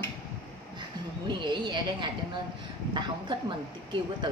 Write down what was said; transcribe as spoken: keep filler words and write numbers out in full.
Quy nghĩ vậy cả nhà, cho nên ta không thích mình kêu cái từ.